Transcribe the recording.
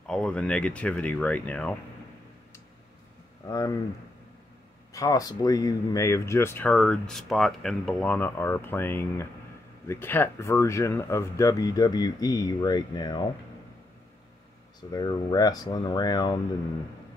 All of the negativity right now. Possibly you may have just heard Spot and Bellana are playing the cat version of WWE right now. So they're wrestling around and